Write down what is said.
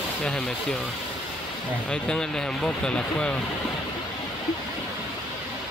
Ya se metió. Ahí está en el desemboque de la cueva.